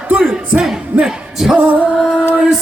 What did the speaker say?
둘, 셋, 넷. 철.